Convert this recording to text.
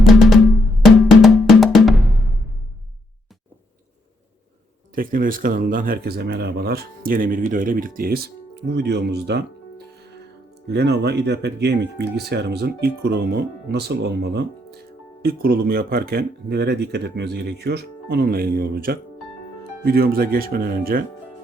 Teknoloji kanalından herkese merhabalar. Yeni bir video ile birlikteyiz. Bu videomuzda Lenovo IdeaPad Gaming bilgisayarımızın ilk kurulumu nasıl olmalı? İlk kurulumu yaparken nelere dikkat etmemiz gerekiyor? Onunla ilgili olacak. Videomuza geçmeden önce